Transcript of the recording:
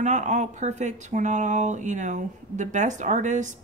We're not all perfect. We're not all, you know, the best artists.